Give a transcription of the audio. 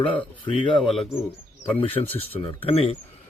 కూడా ఫ్రీగా వాళ్ళకు పర్మిషన్స్ ఇస్తున్నారు. కానీ